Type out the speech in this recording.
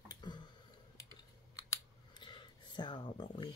So we